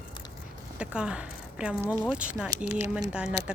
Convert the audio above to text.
Така прям молочна і миндальна.